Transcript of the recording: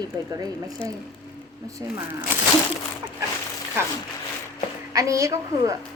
เบเกอรี่ไม่ใช่ ไม่ใช่มา ค่ะ อันนี้ก็คือ